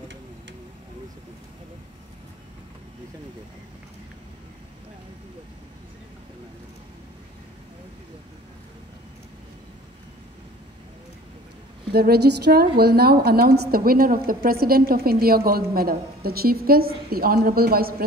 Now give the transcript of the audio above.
The Registrar will now announce the winner of the President of India Gold Medal. The Chief Guest, the Honorable Vice President.